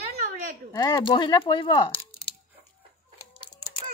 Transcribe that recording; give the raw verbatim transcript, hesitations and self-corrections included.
এই বহিলে পৰিব।